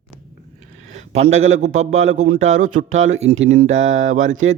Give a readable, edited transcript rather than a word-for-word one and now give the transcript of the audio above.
పండగలకు పబ్బాలకు ఉంటారు చుట్టాలు ఇంటి నిండా. వారి చేతి.